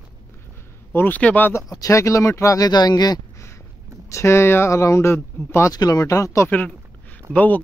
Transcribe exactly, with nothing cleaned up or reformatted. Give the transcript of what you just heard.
और उसके बाद छः किलोमीटर आगे जाएंगे, छः या अराउंड पाँच किलोमीटर, तो फिर बहु।